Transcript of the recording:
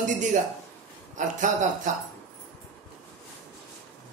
ಬಂದಿದ್ದೀಗ ಅರ್ಥಾತ್ ಅರ್ಥ.